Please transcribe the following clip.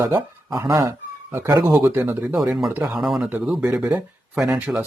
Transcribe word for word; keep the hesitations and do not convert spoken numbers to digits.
ಆ ಹಣ ಕರಗು ಹೋಗುತ್ತೆ ಅನ್ನೋದ್ರಿಂದ ಅವ್ರು ಏನ್ ಮಾಡ್ತಾರೆ, ಹಣವನ್ನು ತೆಗೆದು ಬೇರೆ ಬೇರೆ ಫೈನಾನ್ಷಿಯಲ್.